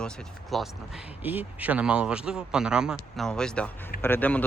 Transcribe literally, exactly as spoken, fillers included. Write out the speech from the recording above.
Досить класно. І, що немало важливо, панорама на увесь дах. Перейдемо до